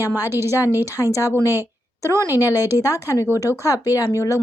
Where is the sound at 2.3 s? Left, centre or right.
Right.